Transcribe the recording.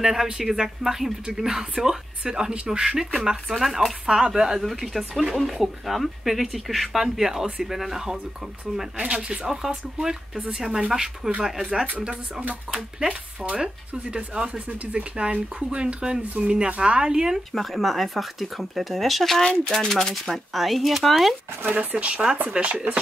Und dann habe ich ihr gesagt, mach ihn bitte genauso. Es wird auch nicht nur Schnitt gemacht, sondern auch Farbe. Also wirklich das Rundum-Programm. Bin richtig gespannt, wie er aussieht, wenn er nach Hause kommt. So, mein Ei habe ich jetzt auch rausgeholt. Das ist ja mein Waschpulverersatz und das ist auch noch komplett voll. So sieht das aus. Es sind diese kleinen Kugeln drin, so Mineralien. Ich mache immer einfach die komplette Wäsche rein. Dann mache ich mein Ei hier rein. Weil das jetzt schwarze Wäsche ist,